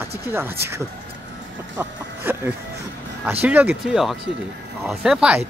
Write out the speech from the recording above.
찍히잖아, 지금. 아, 실력이 틀려, 확실히. 아, 세파에.